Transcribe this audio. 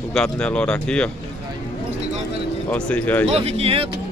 O gado Nelore aqui, ó. Ó, vocês verem aí, ó. 9.500.